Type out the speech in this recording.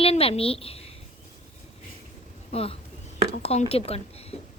เล่นแบบนี้ เออเอาของเก็บก่อน